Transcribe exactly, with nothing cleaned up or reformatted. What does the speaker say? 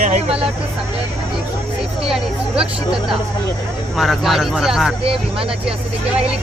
मला वाटतं सगळ्यात म्हणजे सेफ्टी आणि सुरक्षितता महाराज महाराज महाराज गाडीची असू दे, विमानाची असू दे किंवा.